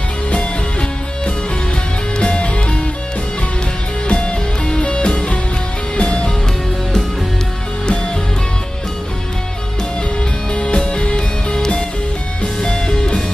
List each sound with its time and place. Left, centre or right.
0.3 s music: left
4.1 s music: left
10.5 s music: left